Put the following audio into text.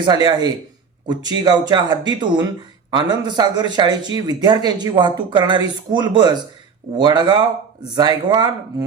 आले आहे. कुच्ची गावच्या हद्दीतून आनंदसागर शाळेची विद्यार्थ्यांची वाहतूक करणारी स्कूल बस वडगाव, जायगव्हाण,